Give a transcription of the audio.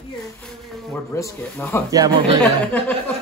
Here, whatever you're More brisket. No. Yeah, more brisket.